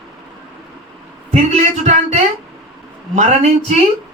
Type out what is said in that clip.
తిరిగి లేచుట అంటే మరణించి.